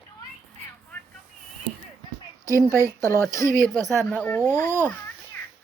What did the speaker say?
กินไปตลอดชีวิตว่าซั่นว่าโอ้